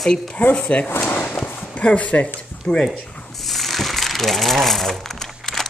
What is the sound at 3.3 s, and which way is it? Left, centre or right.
Ratchet, centre.